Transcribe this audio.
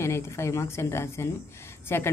నేనైతే 5 మార్క్స్ అని రాశాను. సెకండ్.